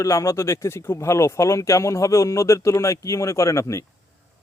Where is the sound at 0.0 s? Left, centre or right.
Left.